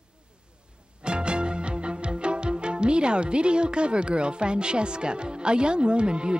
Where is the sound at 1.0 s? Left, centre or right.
Right.